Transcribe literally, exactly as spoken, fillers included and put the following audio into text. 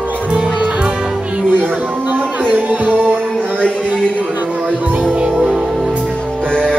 เมื่อร้อนเต็มทนไอดินลอยบน แต่